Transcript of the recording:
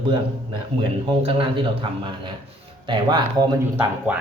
เบื้องนะเหมือนห้องข้างล่างที่เราทำมานะแต่ว่าพอมันอยู่ต่ำกว่า